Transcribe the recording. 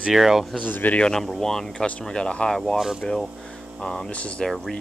Zero. This is video number 1. Customer got a high water bill. This is their